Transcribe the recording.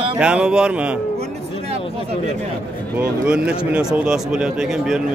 Kami bormi? Bo'ldi. 13 million savdosi bo'lyapti ekan, berilmayapti.